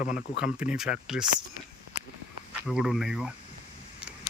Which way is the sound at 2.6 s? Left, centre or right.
Centre.